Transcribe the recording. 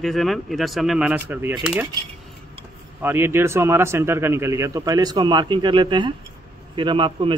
35 mm इधर से हमने माइनस कर दिया, ठीक है। और ये 150 हमारा सेंटर का निकल गया। तो पहले इसको हम मार्किंग कर लेते हैं, फिर हम आपको।